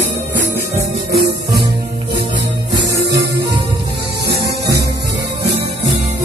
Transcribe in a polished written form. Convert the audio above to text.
(no speech)